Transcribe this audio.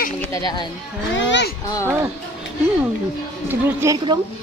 Magitadaan. Oh. Birthday ko dong.